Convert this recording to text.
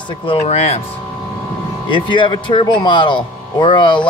Little ramps. If you have a turbo model or a